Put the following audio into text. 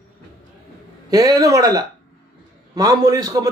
ಏನೂ ಮಾಡಲ್ಲ, ಮಾಮೂಲಿ ಇಸ್ಕೊಂಬ.